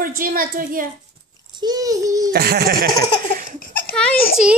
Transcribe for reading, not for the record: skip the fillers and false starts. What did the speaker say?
Jima to here. Hi, G.